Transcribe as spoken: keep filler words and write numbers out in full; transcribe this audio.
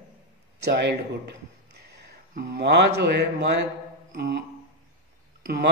childhood. माँ जो है, माँ। माँ।